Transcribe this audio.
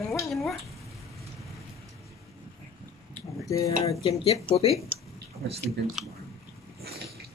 Nhanh quá, nhanh quá. Chơi chem chép của Tuyết. I'm gonna sleep in tomorrow.